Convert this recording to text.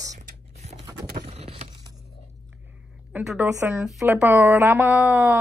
Introducing Fliporama.